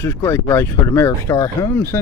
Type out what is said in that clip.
This is Greg Rice with Ameristar Homes, and